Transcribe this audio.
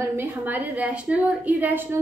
में हमारे रैशनल और इरेशनल।